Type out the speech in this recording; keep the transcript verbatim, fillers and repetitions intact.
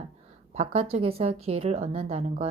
바깥쪽에서 기회를 얻는다는 건.